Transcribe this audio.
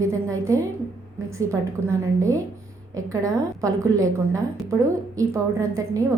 విధంగా అయితే మిక్సీ పట్టుకున్నానండి, ఎక్కడ పలుకులు లేకుండా. ఇప్పుడు ఈ పౌడర్ అంతటిని